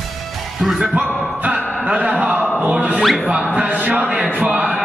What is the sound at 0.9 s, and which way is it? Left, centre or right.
Music, right.